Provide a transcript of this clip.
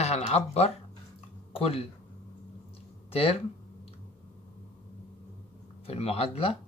هنعبر كل term في المعادلة.